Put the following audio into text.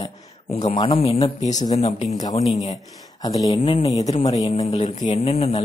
உங்கள் மனம் என்ன பேசுதுன்னு அப்படின்னு கவனிங்க. அதில் என்னென்ன எதிர்மறை எண்ணங்கள் இருக்குது, என்னென்ன நல்ல